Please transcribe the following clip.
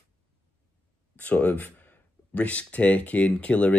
sort of risk-taking, killer